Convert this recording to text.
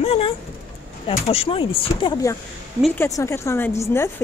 Mal, hein? Là, franchement, il est super bien. 1499.